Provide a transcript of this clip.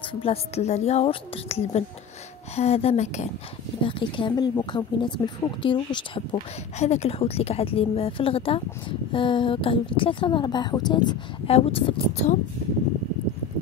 في بلاصة الياغورت درت اللبن، هذا مكان. الباقي كامل المكونات من الفوق ديروا واش تحبوا. هذاك الحوت اللي قعد لي في الغداء، قعدوا لي 3 ولا 4 حوتات، عاودت فتتهم.